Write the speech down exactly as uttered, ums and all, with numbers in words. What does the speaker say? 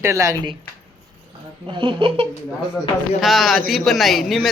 लागली. हा हा ती पण नाही निम्या.